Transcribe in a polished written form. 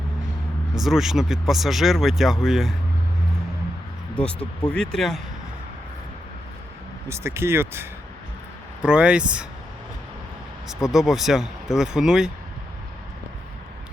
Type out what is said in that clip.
Зручно під пасажир, витягує доступ повітря. Ось такий от ProAce. Сподобався, телефонуй.